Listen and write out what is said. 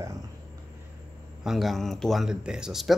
Hanggang 200 pesos. Pero